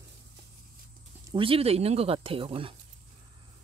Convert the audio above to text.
우리 집에도 있는 것 같아요. 요거는.